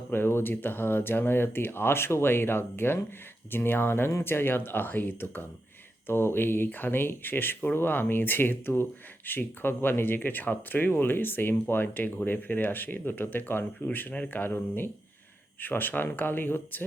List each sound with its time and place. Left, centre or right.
0.1 s speech: left